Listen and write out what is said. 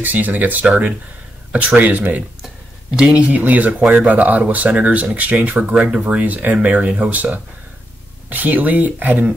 Season to get started, a trade is made. Dany Heatley is acquired by the Ottawa Senators in exchange for Greg DeVries and Marian Hossa. Heatley had an